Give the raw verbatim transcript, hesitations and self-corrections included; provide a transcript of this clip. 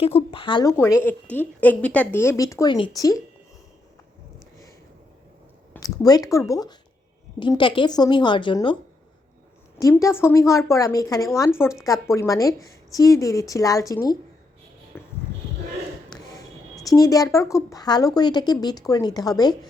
খুব ভালো করে একটি এগ বিটার দিয়ে বিট করে নিচ্ছি। ওয়েট করব ডিমটাকে ফোমি হওয়ার জন্য। ডিমটা ফোমি হওয়ার পর আমি এখানে one fourth cup পরিমাণের চিনি দিয়ে দিচ্ছি, লাল চিনি। চিনি দেওয়ার পর খুব ভালো করে এটাকে বিট করে নিতে হবে।